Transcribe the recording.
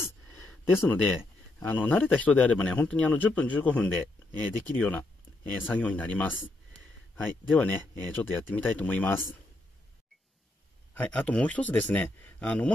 ですので、慣れた人であればね、本当に10分15分で、できるような作業になります。はい。ではね、ちょっとやってみたいと思います。はい。あともう一つですね。も